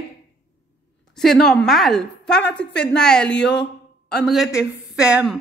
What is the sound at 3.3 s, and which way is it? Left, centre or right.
Speech, left.